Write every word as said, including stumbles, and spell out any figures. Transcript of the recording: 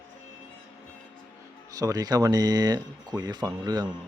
สวัสดีครับวันนี้คุยให้ฟังเรื่อง